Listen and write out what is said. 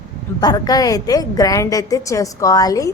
బరకగా అయితే గ్రైండ్ అయితే చేసుకోవాలి.